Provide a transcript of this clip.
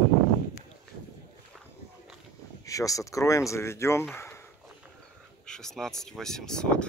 Сейчас откроем, заведем. 16 800.